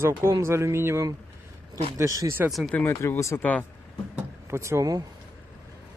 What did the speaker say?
Кузовком з алюмінієвим. Тут десь 60 см висота по цьому.